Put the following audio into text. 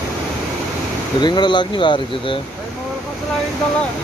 रिङ्गडा लाग्ने भएर रहेछ त। मोबाइल कस्तो लाग्यो तँलाई?